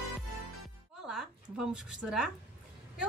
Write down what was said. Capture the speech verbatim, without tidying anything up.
Olá, vamos costurar? Eu